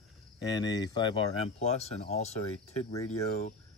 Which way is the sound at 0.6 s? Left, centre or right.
Centre.